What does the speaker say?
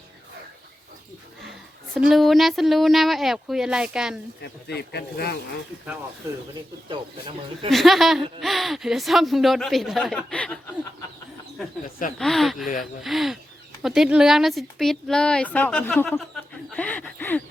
ฉันรู้นะฉันรู้นะว่าแอบคุยอะไรกัน แอบจีบกันพี่น้องเอา ถ้าออกสื่อวันนี้กูจบเลยนะมึง เดี๋ยวช่องมึงโดนปิดเลย กระสับเหลืองเลย พอติดเรื่องแล้วสิปิดเลยช่อง